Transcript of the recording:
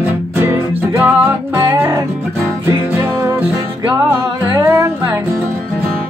He's the God-man. Jesus is God and man.